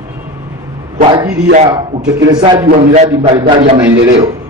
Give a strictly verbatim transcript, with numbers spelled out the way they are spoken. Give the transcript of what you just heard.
Kwa ajili ya utekelezaji wa miradi mbalimbali ya maendeleo.